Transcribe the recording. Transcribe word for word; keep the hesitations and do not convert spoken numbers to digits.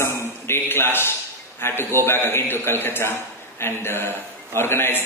Some date clash, I had to go back again to Calcutta and uh, organize.